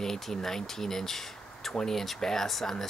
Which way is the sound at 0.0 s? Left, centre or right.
Centre.